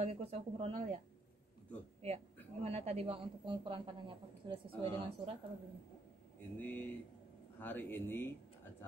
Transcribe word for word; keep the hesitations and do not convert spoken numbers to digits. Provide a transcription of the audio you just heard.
Sebagai kuasa hukum Ronald ya? Betul. Ya, gimana tadi Bang untuk pengukuran tanahnya, apakah sudah sesuai uh, dengan surat atau belum? Ini hari ini acara.